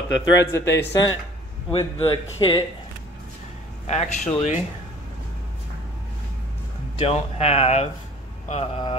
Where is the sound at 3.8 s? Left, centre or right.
Left.